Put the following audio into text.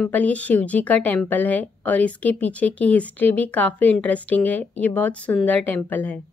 ये शिवजी का टेम्पल है और इसके पीछे की हिस्ट्री भी काफ़ी इंटरेस्टिंग है। ये बहुत सुंदर टेम्पल है।